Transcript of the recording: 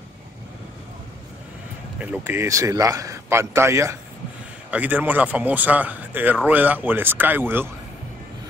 En lo que es la pantalla. Aquí tenemos la famosa rueda o el Skywheel.